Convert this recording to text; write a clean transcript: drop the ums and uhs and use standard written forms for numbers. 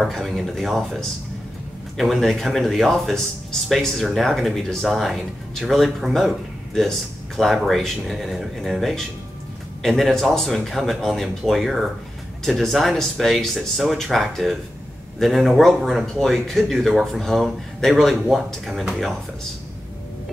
Coming into the office. And when they come into the office, spaces are now going to be designed to really promote this collaboration and innovation. And then it's also incumbent on the employer to design a space that's so attractive that in a world where an employee could do their work from home, they really want to come into the office.